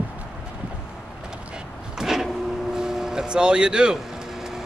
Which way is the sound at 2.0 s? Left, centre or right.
Centre.